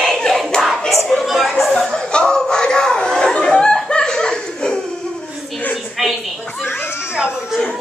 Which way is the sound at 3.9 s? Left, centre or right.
Centre.